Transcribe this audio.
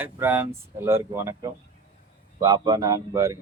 Hi friends, எல்லாருக்கும் வணக்கம். பாப்பா நானும் பாருங்க.